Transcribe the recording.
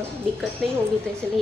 दिक्कत नहीं होगी, तो इसलिए।